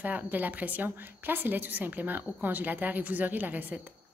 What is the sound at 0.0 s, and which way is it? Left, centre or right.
A woman's voice, right.